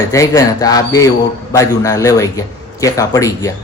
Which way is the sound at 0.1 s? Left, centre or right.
Centre.